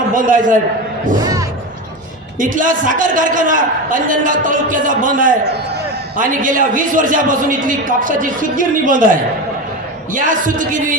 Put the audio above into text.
बंद आहे साहेब. इथला साखर कारखाना अंजनगाव तालुक्याचा बंद आहे आणि गेल्या 20 वर्षापासून इथली कापसाची सुतगिरणी बंद आहे. या सुतगिरणी.